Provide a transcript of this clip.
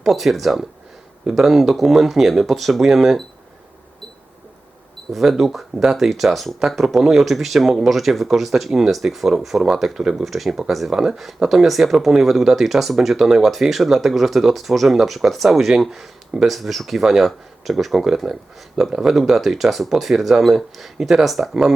Potwierdzamy. Wybrany dokument nie, my potrzebujemy według daty i czasu. Tak proponuję. Oczywiście możecie wykorzystać inne z tych formatek, które były wcześniej pokazywane. Natomiast ja proponuję według daty i czasu, będzie to najłatwiejsze, dlatego że wtedy odtworzymy na przykład cały dzień bez wyszukiwania czegoś konkretnego. Dobra, według daty i czasu potwierdzamy. I teraz tak, mamy